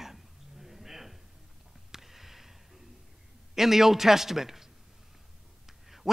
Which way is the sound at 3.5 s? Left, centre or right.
Centre.